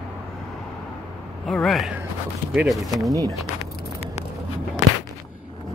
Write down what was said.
All right, looks like we got everything we need.